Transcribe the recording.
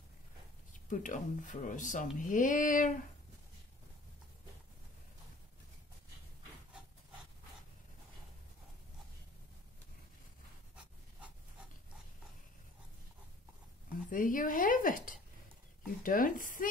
Let's put on for some hair. And there you have it. You don't think.